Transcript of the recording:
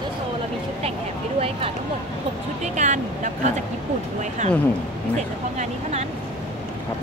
โชว์เรามีชุดแต่งแถมให้ด้วยค่ะ ทั้งหมด 6 ชุดด้วยกันนำเข้าจากญี่ปุ่นด้วยค่ะ อื้อหือ พิเศษเฉพาะงานนี้เท่านั้น ครับ